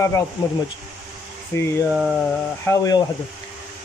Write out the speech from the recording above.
بعض مدمج في حاوية واحدة.